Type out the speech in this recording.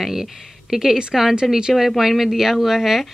ये ठीक है, इसका आंसर नीचे वाले पॉइंट में दिया हुआ है।